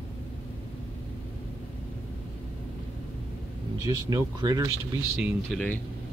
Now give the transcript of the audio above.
Just no critters to be seen today.